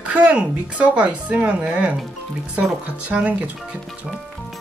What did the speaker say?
큰 믹서가 있으면은 믹서로 같이 하는 게 좋겠죠.